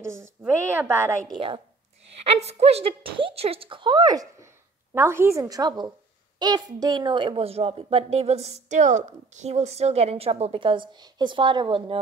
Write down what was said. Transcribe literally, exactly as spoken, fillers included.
It is very a bad idea. And squished the teacher's cars. Now he's in trouble. If they know it was Robbie, but they will still, he will still get in trouble because his father will know.